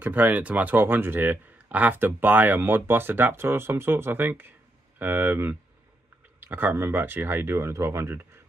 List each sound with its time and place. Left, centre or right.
0.0 s speech: right